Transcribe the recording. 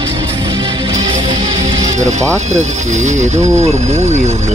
இவரை பார்க்குறதுக்கு ஏதோ ஒரு மூவி ஒன்று.